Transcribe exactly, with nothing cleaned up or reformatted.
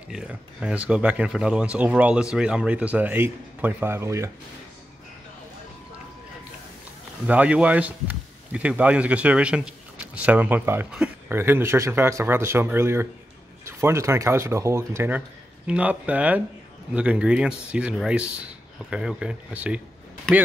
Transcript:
Yeah. All right, let's go back in for another one. So overall, let's rate. I'm gonna rate this at eight point five. Oh yeah. Value-wise, you take value into consideration, seven point five. All right, hidden nutrition facts. I forgot to show them earlier. four hundred twenty calories for the whole container. Not bad. Look at ingredients. Seasoned rice. Okay, okay, I see. But yeah,